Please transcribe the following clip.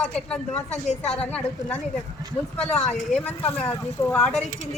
చెట్లను ధ్వంసం చేశారని అడుగుతున్నాను. ఇది మున్సిపల్ ఏమని మీకు ఆర్డర్ ఇచ్చింది?